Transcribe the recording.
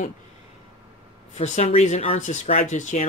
For some reason, aren't subscribed to his channel,